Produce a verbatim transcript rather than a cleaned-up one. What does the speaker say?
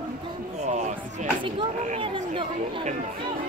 Siguro meron doon.